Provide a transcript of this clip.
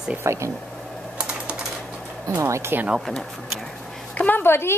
See if I can... No, I can't open it from here. Come on, buddy.